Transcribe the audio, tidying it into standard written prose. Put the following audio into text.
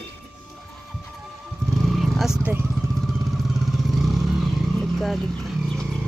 আস্তে। ডিগ্গা ডিগ্গা।